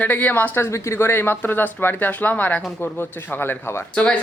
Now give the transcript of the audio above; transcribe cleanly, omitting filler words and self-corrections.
সেটা গিয়ে মাছ টাছ বিক্রি করে এইমাত্র জাস্ট বাড়িতে আসলাম, আর এখন করবো হচ্ছে সকালের খাবার। তো গাইস,